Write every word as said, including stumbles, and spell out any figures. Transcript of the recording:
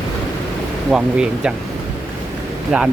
วังเวงจัง ร้าน